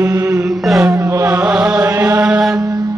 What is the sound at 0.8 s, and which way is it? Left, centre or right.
Music, right.